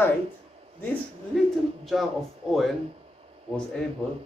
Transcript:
This little jar of oil was able.